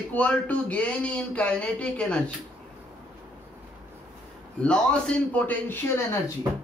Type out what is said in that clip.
Equal to gain in kinetic energy, loss in potential energy.